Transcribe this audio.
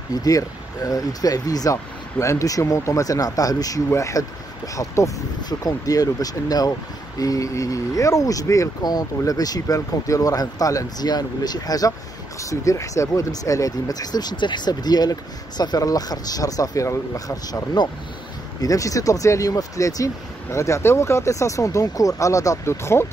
يدير يدفع فيزا وعنده شي montant مثلا عطاه له شي واحد وحطوه في ال compte ديالو باش انه يروج به ال compte ولا باش يبان ال compte ديالو راه طالع مزيان ولا شي حاجة، خصو يدير حسابه هذه المسألة هذه. ما تحسبش انت الحساب ديالك صافي راه الآخر الشهر، صافي راه الآخر الشهر، non. إذا مشيتي طلبتيها اليوم في 30 غادي يعطيوك l'attestation d'encours à la date de 30.